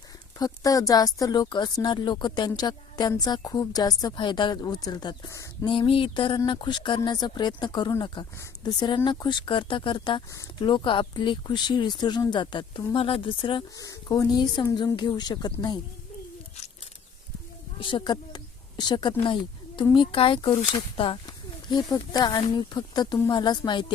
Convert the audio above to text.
फक्त जास्त लोक असणार लोक त्यांचा खूप जास्त फायदा उचलतात. नेहमी इतरांना खुश करण्याचा प्रयत्न करू नका. दुसऱ्यांना खुश करता करता लोक आपली खुशी विसरून जातात. तुम्हाला दुसरं कोणीही समजून घेऊ शकत नाही. तुम्ही काय करू शकता हे फक्त आणि फक्त तुम्हालाच माहिती.